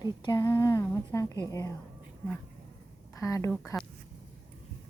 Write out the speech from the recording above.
ดีจ้ามาสร้างKL มา พาดูเขา